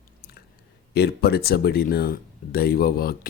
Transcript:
ఏర్పరచబడిన దైవవాక్యం.